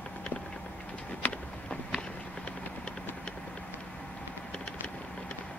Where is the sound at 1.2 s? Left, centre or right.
Left.